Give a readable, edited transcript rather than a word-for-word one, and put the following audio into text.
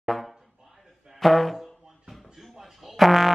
To buy the fact that someone took too much coal.